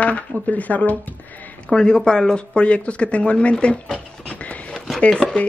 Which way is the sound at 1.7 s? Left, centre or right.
Centre.